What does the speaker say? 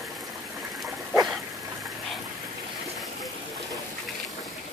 (no speech)